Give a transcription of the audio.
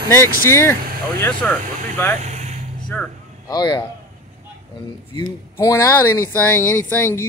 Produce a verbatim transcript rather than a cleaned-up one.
Next year? Oh, yes, sir. We'll be back. Sure. Oh, yeah. And if you point out anything, anything you